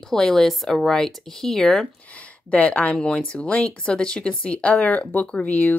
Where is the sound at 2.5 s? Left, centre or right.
Left.